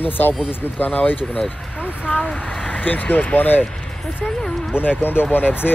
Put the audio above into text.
Um salve pros inscritos do canal aí, Chuck Norris. Um salve. Quem te deu esse boné? Você mesmo. Bonecão deu um boné pra você?